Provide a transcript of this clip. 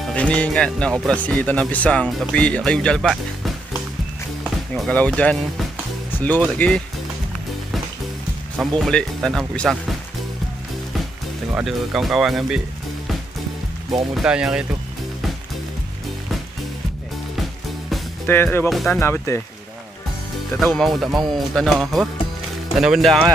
Hari ni ingat nak operasi tanam pisang, tapi hari hujan lebat. Tengok kalau hujan slow lagi, sambung balik tanam pisang. Tengok ada kawan-kawan ambil borong mutan yang hari tu. Teh dia baru tanam betul. Tak tahu mau tak mau tanah apa? Tanah bendang lah.